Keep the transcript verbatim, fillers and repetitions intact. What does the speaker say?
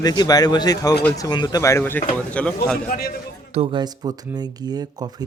দেখি বাইরে বসেই খাবো বলছে বন্ধুটা, বাইরে বসেই খাবো, তো চলো খাওয়া যাক। তো গাইস, প্রথমে গিয়ে কফি।